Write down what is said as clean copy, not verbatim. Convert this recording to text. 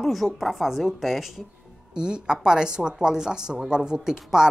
O jogo para fazer o teste e aparece uma atualização. Agora eu vou ter que parar.